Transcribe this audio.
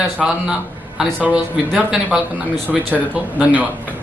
शाळांना आणि सर्व विद्यार्थी आणि पालकांना मी शुभेच्छा देतो. धन्यवाद.